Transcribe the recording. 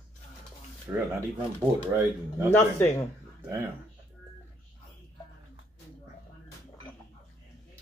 For real, not even boat riding. Nothing. Nothing. Damn.